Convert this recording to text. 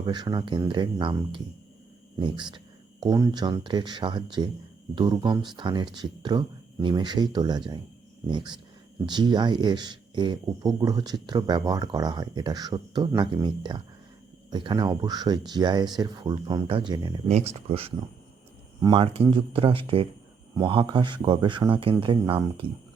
গবেষণা কেন্দ্রের নাম কি? নেক্সট, কোন যন্ত্রের সাহায্যে দুর্গম স্থানের চিত্র নিমেষেই তোলা যায়? নেক্সট, জিআইএস এ উপগ্রহ চিত্র ব্যবহার করা হয়, এটা সত্য নাকি মিথ্যা? এখানে অবশ্যই জিআইএস এর ফুল ফর্মটা জেনে নেবে। নেক্সট প্রশ্ন, মার্কিন যুক্তরাষ্ট্রের মহাকাশ গবেষণা কেন্দ্রের নাম কি?